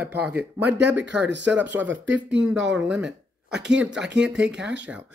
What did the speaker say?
pocket. My debit card is set up so I have a $15 limit. I can't take cash out.